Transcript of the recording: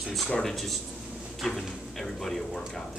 So we started just giving everybody a workout.